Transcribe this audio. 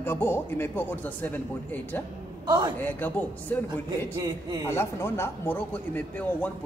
Gabon imepewa odds za 7.8, eh? Gabon 7.8. Alafu naona Morocco imepewa 1.